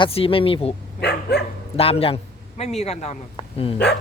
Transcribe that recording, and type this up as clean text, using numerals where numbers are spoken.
คัสซีไม่มีผุ ไม่มี ดามยัง ไม่มีการดามครับ อืม